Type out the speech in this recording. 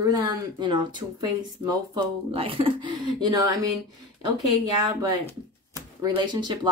Them, you know, two-faced mofo, like, you know, I mean, okay, yeah, but relationship.